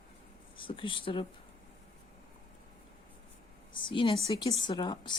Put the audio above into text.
Sıkıştırıp yine 8 sıra.